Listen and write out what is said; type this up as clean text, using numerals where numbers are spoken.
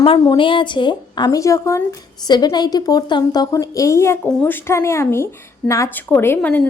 আমার মনে আছে, আমি যখন 7-8-এ পড়তাম তখন এই এক অনুষ্ঠানে আমি নাচ করে মানে।